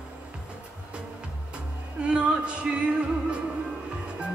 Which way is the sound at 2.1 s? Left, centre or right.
Centre.